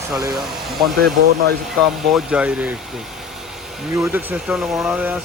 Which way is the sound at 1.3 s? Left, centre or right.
Right.